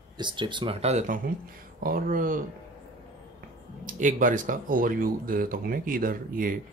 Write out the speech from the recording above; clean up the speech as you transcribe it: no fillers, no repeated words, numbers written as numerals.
Strips में हटा देता हूँ और एक बार इसका ओवरव्यू दे देता हूँ मैं कि इधर ये।